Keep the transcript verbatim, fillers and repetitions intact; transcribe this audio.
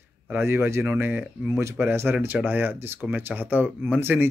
राजीव भाई जिन्होंने मुझ पर ऐसा ऋण चढ़ाया जिसको मैं चाहता मन से नहीं।